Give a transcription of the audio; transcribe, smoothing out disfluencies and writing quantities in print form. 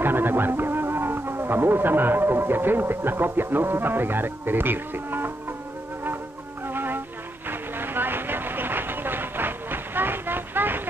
Cane da guardia. Famosa ma compiacente, la coppia non si fa pregare per esibirsi. Baila, baila, baila, baila, baila.